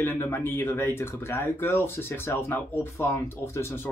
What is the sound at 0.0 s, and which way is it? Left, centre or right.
Speech, left.